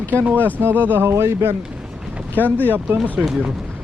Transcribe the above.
O esnada da havayı ben kendi yaptığımı söylüyorum.